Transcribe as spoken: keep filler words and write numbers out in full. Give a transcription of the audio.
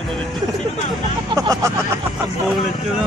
Ang buong lechon.